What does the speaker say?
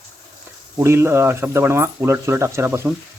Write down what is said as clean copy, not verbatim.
पुढील शब्द बनवा उलटसुलट अक्षरापासून.